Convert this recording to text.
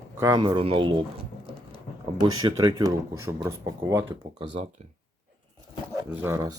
Камеру на лоб. Або ще третю руку, щоб розпакувати, показати. Зараз.